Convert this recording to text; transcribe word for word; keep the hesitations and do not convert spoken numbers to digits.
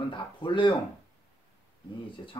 나폴레옹이 이제.